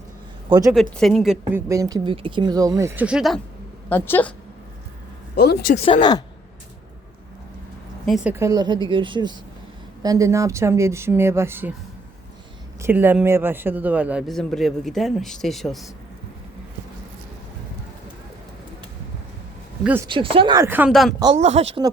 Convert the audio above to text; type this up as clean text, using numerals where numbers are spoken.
Koca göt, senin göt büyük, benimki büyük, ikimiz olmayız. Çık şuradan. Lan çık. Oğlum çıksana. Neyse karılar, hadi görüşürüz. Ben de ne yapacağım diye düşünmeye başlayayım. Kirlenmeye başladı duvarlar. Bizim buraya bu gider mi? İşte iş olsun. Kız çıksana arkamdan. Allah aşkına.